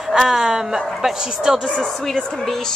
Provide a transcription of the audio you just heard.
But she's still just as sweet as can be.